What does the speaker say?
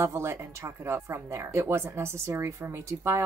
Level it and chalk it up from there. It wasn't necessary for me to buy